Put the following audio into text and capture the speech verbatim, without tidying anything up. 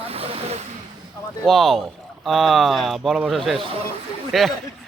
Wow, বড় বছর শেষ।